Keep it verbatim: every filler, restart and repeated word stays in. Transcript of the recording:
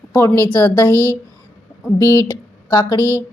फोडणीचं दही, बीट, काकडी.